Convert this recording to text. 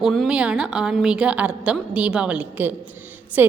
உண்மையான ஆன்மீக அர்த்தம் தீபாவளிக்கு. சரி.